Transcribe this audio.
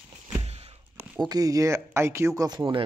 Okay, ये iQOO का phone है।